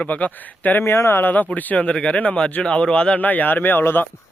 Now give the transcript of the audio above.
பக்கம் திறமையான ஆளாக தான் பிடிச்சி வந்திருக்காரு நம்ம அர்ஜுன். அவர் வாதாடினா யாருமே அவ்வளோதான்.